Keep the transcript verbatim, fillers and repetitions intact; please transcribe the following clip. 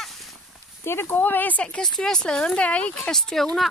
Det er det gode ved, at I selv kan styre slæden der, I kan styre udenom.